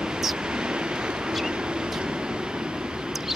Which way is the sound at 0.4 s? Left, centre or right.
Right.